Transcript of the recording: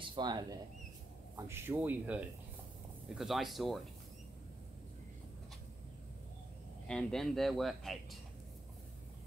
Fire there. I'm sure you heard it, because I saw it. And then there were 8.